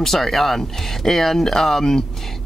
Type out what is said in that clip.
I'm sorry, on. And